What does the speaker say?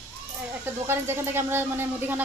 একটা দোকানে যেখান থেকে আমরা মানে মুদিখানা।